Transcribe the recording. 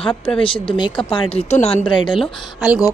ಗೃಹ ಪ್ರವೇಶದ್ದು makeup order ಇತ್ತು, ನಾನ್ ಬ್ರೈಡಲು. ಅಲ್ಲಿಗೆ.